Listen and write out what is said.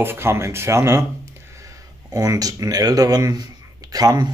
Laufkamm entferne und einen älteren Kamm